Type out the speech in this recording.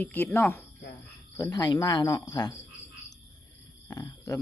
กิจเนาะ จ้ะ เพิ่นให้มาเนาะค่ะ ก็